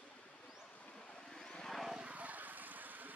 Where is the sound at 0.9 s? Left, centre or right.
Centre.